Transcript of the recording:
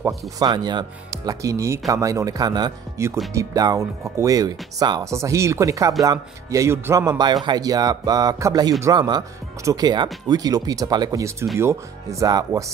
Akiufanya, lakini kama inaonekana yuko deep down kwako wewe, sawa. Sasa hii ilikuwa ni kabla ya hiyo drama ambayo kabla hiyo drama kutokea wiki iliyopita pale kwenye studio za.